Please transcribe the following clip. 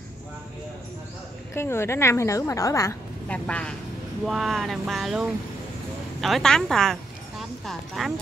Cái người đó nam hay nữ mà đổi bà? Đàn bà. Wow, đàn bà luôn. Đổi 8 tờ. 8 tờ. 8.